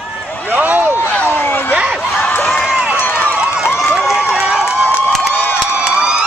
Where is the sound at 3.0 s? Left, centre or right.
Left.